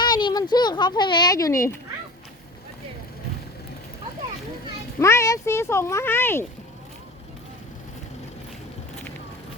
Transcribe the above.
นี่มันชื่อเขาแพ้อยู่นี่ ไม่ FC ส่งมาให้